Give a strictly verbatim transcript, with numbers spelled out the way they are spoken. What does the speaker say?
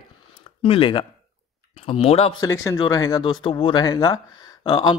मिलेगा। Mode of selection जो रहेगा दोस्तों वो रहेगा ऑन।